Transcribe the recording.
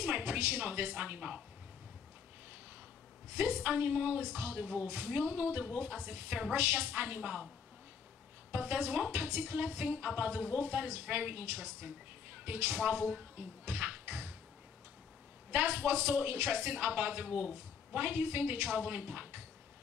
My preaching on this animal. This animal is called the wolf. We all know the wolf as a ferocious animal. But there's one particular thing about the wolf that is very interesting. They travel in pack. That's what's so interesting about the wolf. Why do you think they travel in pack?